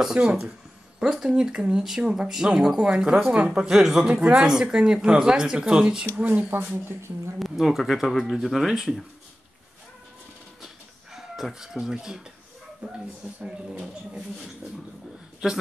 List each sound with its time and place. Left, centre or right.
0.0 s speech: centre
4.1 s speech: right
6.7 s speech: right
7.3 s speech: centre
11.1 s speech: centre
13.4 s speech: centre